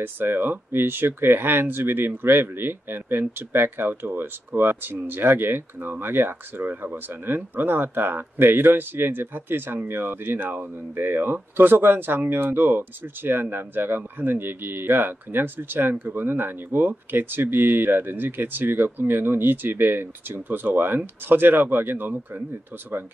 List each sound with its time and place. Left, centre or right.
0.0 s speech: right